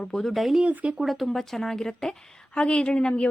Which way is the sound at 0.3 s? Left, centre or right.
Centre.